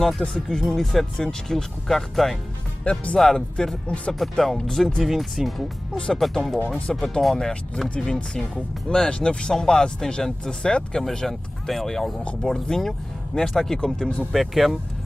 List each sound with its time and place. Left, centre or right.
0.2 s speech: centre
0.7 s speech: centre
2.8 s speech: left
3.2 s speech: centre
4.1 s speech: centre
5.0 s speech: centre
11.1 s speech: centre